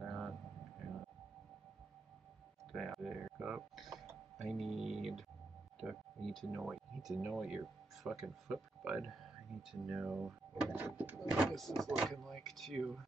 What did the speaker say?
That and that there. Up. I need to know what your fucking foot, bud. I need to know what this is looking like too.